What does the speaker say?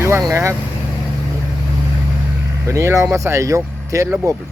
ร่วงนะครับ ตัวนี้เรามาใส่ยก test ระบบ